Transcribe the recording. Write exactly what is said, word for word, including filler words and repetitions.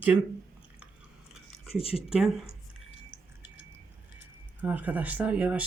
Küçülttüm. Arkadaşlar yavaş.